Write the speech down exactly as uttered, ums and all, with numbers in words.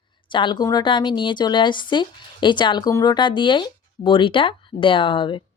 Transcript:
চাল কুমড়োটা আমি নিয়ে চলে আসছি। এই চাল কুমড়োটা দিয়েই বড়িটা দেওয়া হবে।